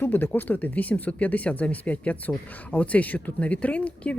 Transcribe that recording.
Буде коштувати 2750 замість 5500. А оцей, що тут на вітринці,